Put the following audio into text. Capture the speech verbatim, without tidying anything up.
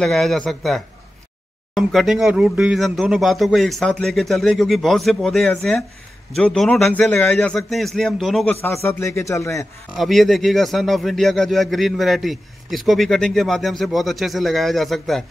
लगाया जा सकता है। हम कटिंग और रूट डिवीजन दोनों बातों को एक साथ लेके चल रहे हैं, क्योंकि बहुत से पौधे ऐसे हैं जो दोनों ढंग से लगाए जा सकते हैं, इसलिए हम दोनों को साथ साथ लेके चल रहे हैं। अब ये देखिएगा सन ऑफ इंडिया का जो है ग्रीन वैरायटी, इसको भी कटिंग के माध्यम से बहुत अच्छे से लगाया जा सकता है।